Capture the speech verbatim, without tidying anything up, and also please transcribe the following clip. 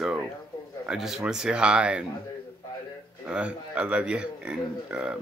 So I just want to say hi, and uh, I love you, and uh,